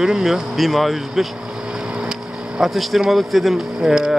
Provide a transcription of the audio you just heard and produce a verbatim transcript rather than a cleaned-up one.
Görünmüyor. BİM A yüz bir. Atıştırmalık dedim. E,